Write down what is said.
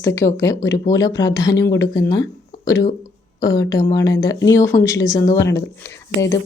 വ്യവസ്ഥയ്ക്കൊക്കെ ഒരുപോലെ പ്രാധാന്യം കൊടുക്കുന്ന ഒരു ടേമാണ് എന്ത്? നിയോ ഫങ്ഷണലിസം എന്ന് പറയുന്നത്. അതായത്